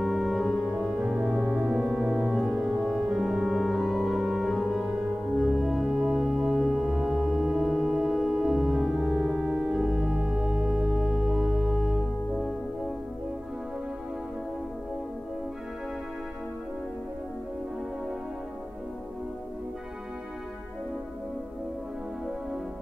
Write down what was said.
(no speech)